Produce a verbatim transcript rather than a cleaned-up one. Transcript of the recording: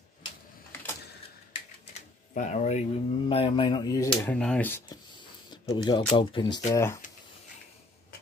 Battery, we may or may not use it, who knows. But we got our gold pins there.